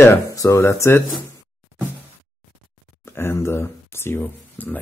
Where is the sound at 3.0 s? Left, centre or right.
Left.